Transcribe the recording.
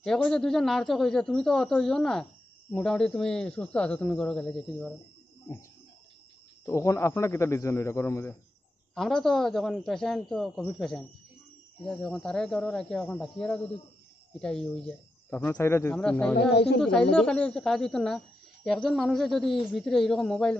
এ কইছে, দুজন নার্সে কইছে, তুমি তো অত ইয়ে না, মোটামুটি তুমি সুস্থ আছো, তুমি ঘরে গেলে যেতে পারো। তো ওখান আপনারা কিতা ডিসিশন এটা করার মধ্যে? আমরা তো যখন পেশেন্ট তো কোভিড পেশেন্ট, ঠিক আছে, যখন তারে ধরো রাখি, এখন বাকি এরা যদি এটা ইয়ে হয়ে যায়। তো আপনারা চাইরা যে আমরা চাইলে, কিন্তু চাইলেও খালি কাজ হইতো না। একজন মানুষের যদি ভিতরে এরকম মোবাইল।